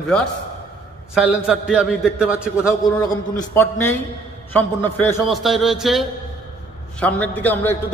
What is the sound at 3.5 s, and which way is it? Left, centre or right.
A man's voice, centre.